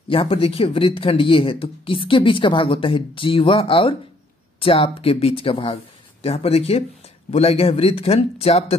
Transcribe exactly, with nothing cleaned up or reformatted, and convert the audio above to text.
यहाँ पर देखिए वृत्तखंड ये है, तो किसके बीच का भाग होता है? जीवा और चाप के बीच का भाग। तो यहाँ पर देखिए बोला गया है वृत्तखंड चाप।